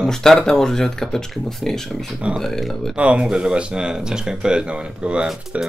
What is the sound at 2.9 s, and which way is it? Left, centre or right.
Speech, right.